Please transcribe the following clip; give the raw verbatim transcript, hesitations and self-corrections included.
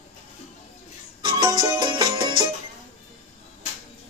(no speech)